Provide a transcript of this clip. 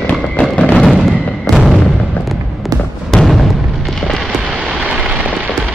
(no speech)